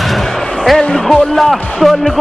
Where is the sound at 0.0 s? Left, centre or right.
Centre.